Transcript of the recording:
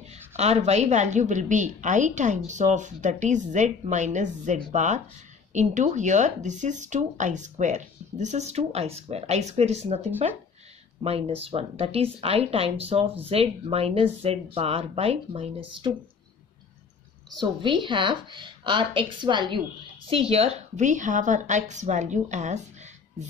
Our y value will be I times of, that is z minus z bar into here this is 2i square. This is 2i square. I square is nothing but minus 1. That is I times of z minus z bar by minus 2. So we have our x value. See here, we have our x value as